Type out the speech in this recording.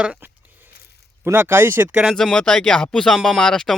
पुन्हा काही शेतकऱ्यांचं मत आहे की हापूस आंबा महाराष्ट्रामध्ये.